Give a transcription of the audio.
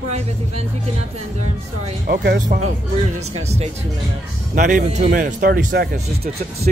Private event, you cannot enter, I'm sorry. Okay, that's fine. Oh, we're just going to stay 2 minutes. Not even 2 minutes, 30 seconds just to see.